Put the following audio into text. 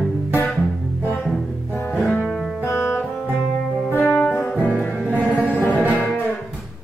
(no speech)